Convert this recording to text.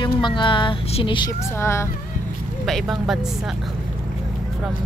Yung mga siniship sa iba-ibang bansa from.